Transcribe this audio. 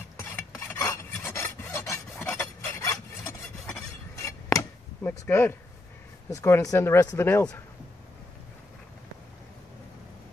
Looks good. Let's go ahead and send the rest of the nails.